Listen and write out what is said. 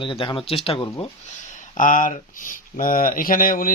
দেখানোর চেষ্টা করব। আর এখানে উনি